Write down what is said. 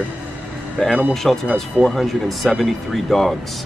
The animal shelter has 473 dogs.